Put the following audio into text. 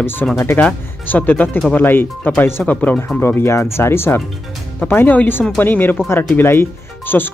विश्वमा घटेका सत्य तथ्य खबरलाई तपाईसँग पुर्याउने हाम्रो अभियान जारी छ। तपाईँले अहिलेसम्म पनि मेरो पोखरा टिभीलाई।